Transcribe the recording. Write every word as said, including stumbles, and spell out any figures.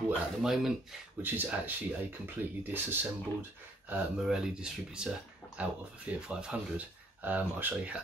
At the moment, which is actually a completely disassembled uh, Marelli distributor out of a Fiat five hundred. Um, I'll show you how.